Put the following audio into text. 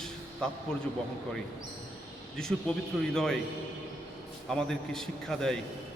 তাৎপর্য বহন করে। যিশুর পবিত্র হৃদয় আমাদেরকে শিক্ষা দেয়।